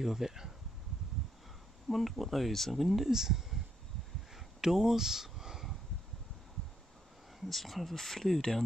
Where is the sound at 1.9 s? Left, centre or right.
Centre.